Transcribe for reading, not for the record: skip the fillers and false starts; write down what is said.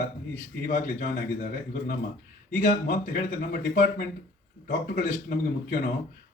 ಈವಾಗಲೇ join ಆಗಿದ್ದಾರೆ. ಇವರು ನಮ್ಮ ಈಗ ಮತ್ತೆ ಹೇಳ್ತಾರೆ, ನಮ್ಮ ಡಿಪಾರ್ಟ್ಮೆಂಟ್ ಡಾಕ್ಟರ್ಗಳು ಎಷ್ಟು ನಮಗೆ ಮುಖ್ಯನೋ.